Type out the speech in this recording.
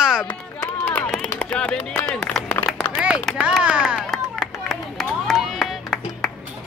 Good job, Indians. Great job.